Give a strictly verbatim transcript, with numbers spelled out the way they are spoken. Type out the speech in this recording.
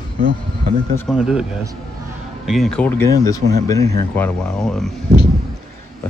Well, I think that's gonna do it, guys. Again, cool to get in. This one hasn't been in here in quite a while. Um, I